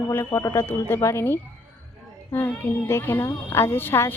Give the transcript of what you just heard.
বলে ফটোটা তুলতে পারিনি। হ্যাঁ, কিন্তু দেখে নাও আজ।